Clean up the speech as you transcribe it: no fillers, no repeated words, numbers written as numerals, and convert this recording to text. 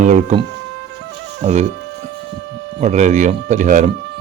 ൾക്കും അത് വളരെയധികം പരിഹാരം.